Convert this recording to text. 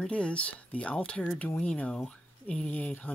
Here it is, the Altairduino 8800.